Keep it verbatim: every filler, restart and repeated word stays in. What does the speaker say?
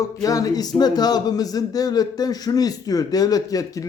Yani İsmet abimizin devletten şunu istiyor, devlet yetkilileri.